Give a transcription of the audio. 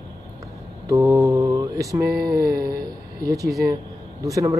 तो इसमें ये चीज़ें। दूसरे नंबर।